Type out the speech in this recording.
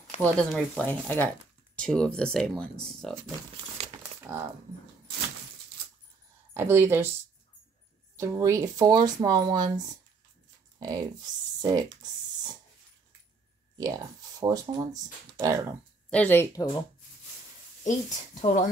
Well, it doesn't replay. I got two of the same ones. So, I believe there's 3, 4 small ones. I have 6. Yeah, 4 small ones. I don't know. There's 8 total. 8 total. And